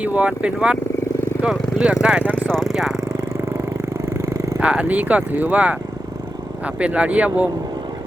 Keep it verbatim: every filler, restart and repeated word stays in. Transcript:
วรเป็นวัด ก็เลือกได้ทั้งสองอย่าง อันนี้ก็ถือว่า เป็นอริยวงศ์